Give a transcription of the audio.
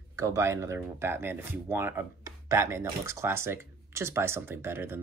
Go buy another Batman if you want a Batman that looks classic. Just buy something better than